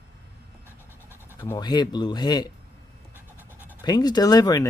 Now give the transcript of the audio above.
Come on, hit, blue, hit. Pink's delivering.